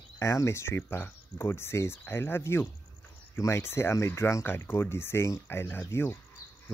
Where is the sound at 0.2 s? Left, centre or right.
Left.